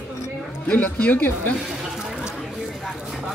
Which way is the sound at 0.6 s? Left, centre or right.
Left.